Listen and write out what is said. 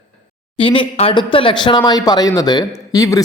ഇനി അടുത്ത ലക്ഷണമായി പറയുന്നത് ഈ